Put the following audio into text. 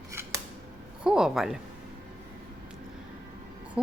Коваль.